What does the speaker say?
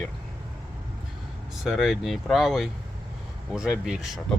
Середній правий вже більше.